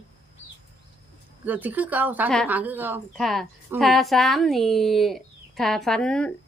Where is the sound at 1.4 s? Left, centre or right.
Centre.